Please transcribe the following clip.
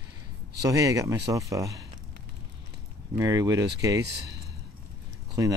So hey, I got myself a Merry Widow's case. Clean that.